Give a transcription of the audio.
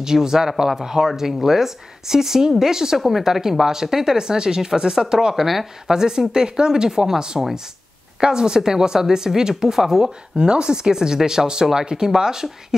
De usar a palavra hard em inglês? Se sim, deixe o seu comentário aqui embaixo. É até interessante a gente fazer essa troca, né? Fazer esse intercâmbio de informações. Caso você tenha gostado desse vídeo, por favor, não se esqueça de deixar o seu like aqui embaixo e